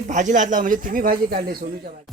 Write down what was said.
भाजीला हात लावा, म्हणजे तुम्ही भाजी काढली सोनूच्या भाजी.